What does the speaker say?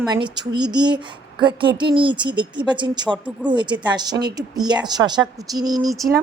মানে ছুরি দিয়ে কেটে নিয়েছি, দেখতেই পাচ্ছেন 6 টুকরো হয়েছে। তার সঙ্গে একটু পেঁয়াজ শসা কুচি নিয়ে নিয়েছিলাম।